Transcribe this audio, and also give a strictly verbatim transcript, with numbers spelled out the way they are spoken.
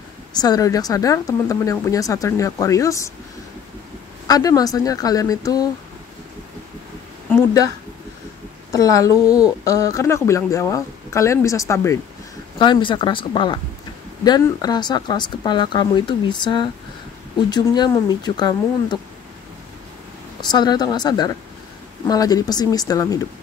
Sadar tidak sadar, teman-teman yang punya Saturn di Aquarius, ada masanya kalian itu mudah terlalu, uh, karena aku bilang di awal, kalian bisa stubborn, kalian bisa keras kepala, dan rasa keras kepala kamu itu bisa ujungnya memicu kamu untuk sadar atau nggak sadar malah jadi pesimis dalam hidup.